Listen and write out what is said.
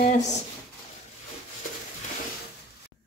Yes.